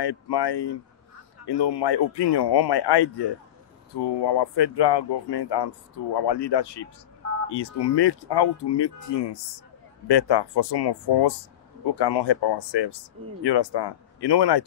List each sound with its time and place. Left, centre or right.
0.0 s speech: left